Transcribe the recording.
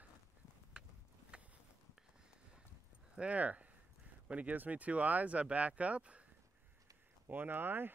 There. When he gives me two eyes, I back up. One eye.